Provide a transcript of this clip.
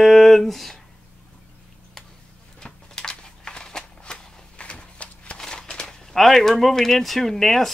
All right, we're moving into